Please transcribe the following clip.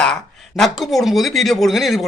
நக்கு போடும்போது வீடியோ போடுங்கன்னு எழுதி.